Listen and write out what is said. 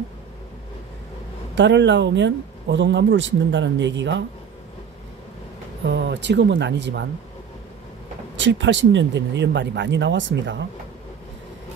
딸을 낳으면 오동나무를 심는다는 얘기가 지금은 아니지만 7, 80년대는 이런 말이 많이 나왔습니다.